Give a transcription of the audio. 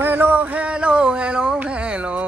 Hello hello hello hello.